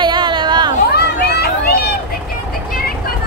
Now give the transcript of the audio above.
Ya le va.